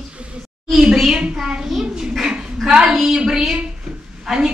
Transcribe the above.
Колибри. Колибри. Они.